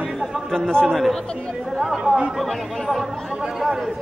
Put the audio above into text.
transnacionales.